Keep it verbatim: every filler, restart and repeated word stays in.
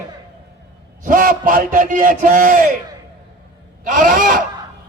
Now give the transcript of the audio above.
সব পাল্টে দিয়েছে। কারা?